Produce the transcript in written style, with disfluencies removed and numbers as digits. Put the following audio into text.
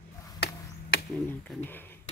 Ganyan kami.